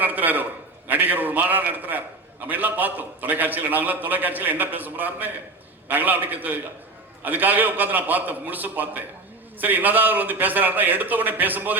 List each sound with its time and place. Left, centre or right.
0.0 s a man's voice: right